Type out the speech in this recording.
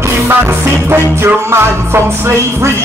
Emancipate your mind from slavery.